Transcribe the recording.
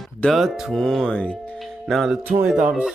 The Twins. Now the Twins obviously.